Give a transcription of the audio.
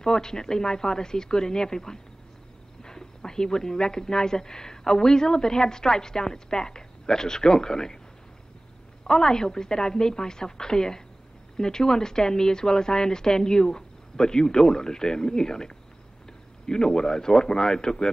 Fortunately, my father sees good in everyone. Why, he wouldn't recognize a weasel if it had stripes down its back. That's a skunk, honey. All I hope is that I've made myself clear and that you understand me as well as I understand you. But you don't understand me, honey. You know what I thought when I took that